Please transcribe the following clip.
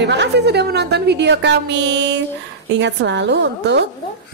Terima kasih sudah menonton video kami. Ingat selalu untuk